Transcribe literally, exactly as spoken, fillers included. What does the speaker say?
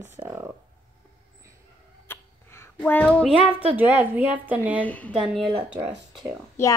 So. Well, we have the dress. We have the Daniela dress too. Yeah.